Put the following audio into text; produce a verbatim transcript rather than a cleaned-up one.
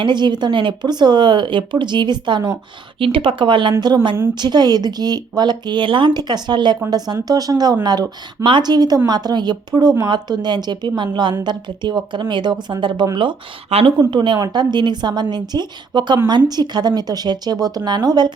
ఆయన జీవితం నేను ఎప్పుడు సో ఎప్పుడు జీవిస్తాను, ఇంటి పక్క వాళ్ళందరూ మంచిగా ఎదిగి వాళ్ళకి ఎలాంటి కష్టాలు లేకుండా సంతోషంగా ఉన్నారు, మా జీవితం మాత్రం ఎప్పుడు మారుతుంది అని చెప్పి మనలో అందరం ప్రతి ఒక్కరం ఏదో ఒక సందర్భంలో అనుకుంటూనే ఉంటాం. దీనికి సంబంధించి ఒక మంచి కథ మీతో షేర్ చేయబోతున్నాను. Welcome.